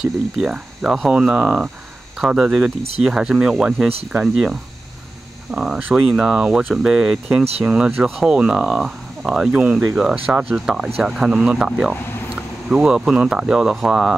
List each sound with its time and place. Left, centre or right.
0.0 s speech: centre